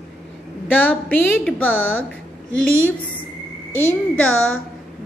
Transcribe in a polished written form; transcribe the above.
The bed bug lives in the